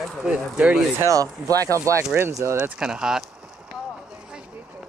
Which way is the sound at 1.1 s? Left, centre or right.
Right.